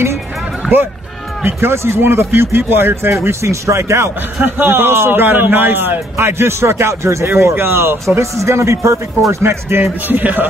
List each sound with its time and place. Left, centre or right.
0.6 s music: centre
1.4 s a man's voice: right
3.3 s a man's voice: right
4.4 s a man's voice: right
8.2 s speech: right
9.4 s a man's voice: right
10.0 s a man's voice: right